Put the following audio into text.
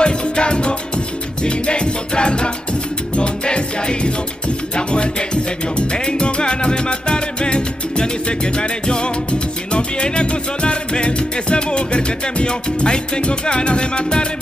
Voy buscando sin encontrarla, ¿dónde se ha ido la mujer que se vio? Tengo ganas de matarme, ya ni sé qué me haré yo, si no viene a consolarme esa mujer que temió. Ay, tengo ganas de matarme.